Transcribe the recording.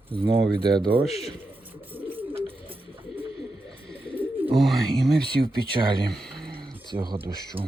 Знову йде дощ. Ой, і ми всі в печалі цього дощу.